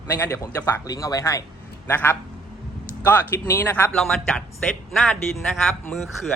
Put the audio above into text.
ไม่งั้นเดี๋ยวผมจะฝากลิงก์เอาไว้ให้นะครับ ก็คลิปนี้นะครับเรามาจัดเซตหน้าดินนะครับ มือเขื่อน